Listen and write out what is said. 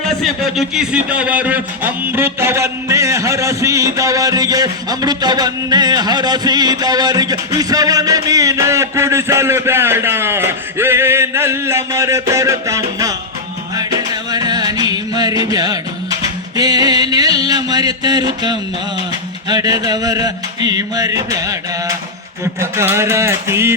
ಬಳಸಿ ಬದುಕಿಸಿದವರು, ಅಮೃತವನ್ನೇ ಹರಸಿದವರಿಗೆ, ಅಮೃತವನ್ನೇ ಹರಸಿದವರಿಗೆ ವಿಷವನ್ನು ನೀನು ಕುಡಿಸಲು ಬೇಡ. ಏನೆಲ್ಲ ಮರೆತರು ತಮ್ಮ, ಹಡೆದವರ ನೀ ಮರಿಬ್ಯಾಡ. ಏನೆಲ್ಲ ಮರೆತರು ತಮ್ಮ, ಹಡೆದವರ ನೀ ಮರಿಬ್ಯಾಡ. ಉಪಕಾರ.